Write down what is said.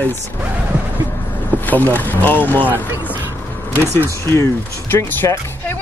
From the, oh my, this is huge. Drinks check.